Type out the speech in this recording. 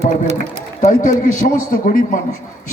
পারবেন। তাই তো আজকে সমস্ত গরিব মানুষ।